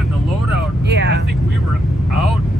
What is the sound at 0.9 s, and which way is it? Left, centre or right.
Speech, right.